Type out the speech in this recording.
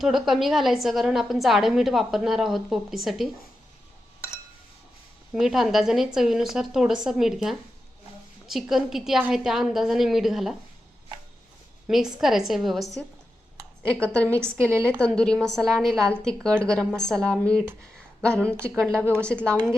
थोडं कमी घालायचं कारण आपण जाडं मीठ वापरणार आहोत पोपटीसाठी. मीठ अंदाजाने चवीनुसार थोडंसं मीठ घ्या. चिकन किती आहे त्या अंदाजाने मीठ घाला. मिक्स करायचं आहे व्यवस्थित. एकत्र मिक्स केलेले तंदुरी मसाला आणि लाल तिखट, गरम मसाला, मीठ घालून चिकनला व्यवस्थित लावून.